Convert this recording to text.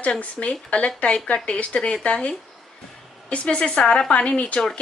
Chunks में अलग type का टेस्ट रहता है। इसमें से सारा पानी निचोड़ के।